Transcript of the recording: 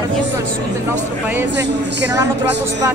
Al sud del nostro paese che non hanno trovato spazio.